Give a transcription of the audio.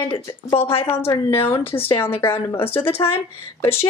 And ball pythons are known to stay on the ground most of the time, but she